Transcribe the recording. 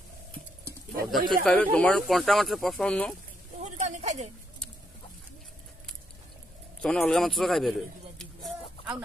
ଦେଖିକି ଖାଇବେ। ତୁମର କଣ୍ଟା ମାଛ ପସନ୍ଦ ନୁହଁ, ସେମାନେ ଅଲଗା ମାଛ ଖାଇପାରିବେ।